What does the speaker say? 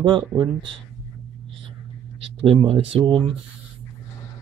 Und ich drehe mal so rum.